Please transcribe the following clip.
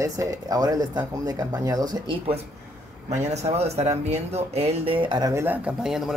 Ese, ahora el de Stanhome de campaña 12. Y pues mañana sábado estarán viendo el de Arabella, campaña número